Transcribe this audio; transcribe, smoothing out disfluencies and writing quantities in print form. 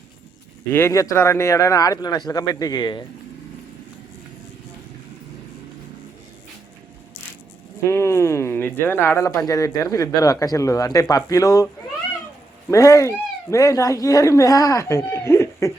ఏం చేస్తున్నారండి? ఏడైనా ఆడపిల్ల నా చిలకం పెట్టినకి. నిజమైన ఆడల పంచాయతీ పెట్టారు మీరు ఇద్దరు అక్కచెల్లు. అంటే పప్పీలు మే మే నాకేరి మే.